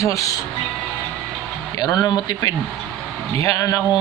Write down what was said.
Hose. Aron lang mo tipid. Diha na nako.